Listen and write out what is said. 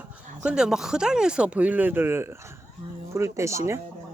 근데 막 허당에서 보일러를 부를 때시네.